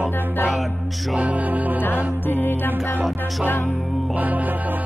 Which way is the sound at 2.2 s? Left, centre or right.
Left.